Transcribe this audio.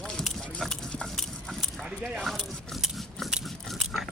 বাড়ি যাই আবার।